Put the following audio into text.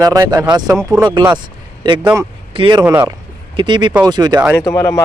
नाहीत आणि हा संपूर्ण ग्लास एकदम क्लिअर होणार, किती बी पाऊस येऊ द्या. आणि तुम्हाला.